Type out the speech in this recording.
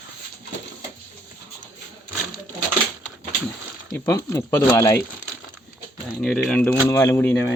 ഇപ്പം 30 വാലായി. ഇനി ഒരു 2-3 വാലും കൂടി ഇതിന്റെ.